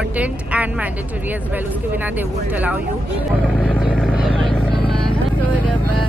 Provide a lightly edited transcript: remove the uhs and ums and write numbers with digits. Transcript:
Important and mandatory as well, उसके बिना they won't allow you.